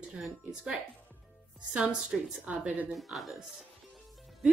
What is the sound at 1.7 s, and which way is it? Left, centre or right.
A woman's voice, centre.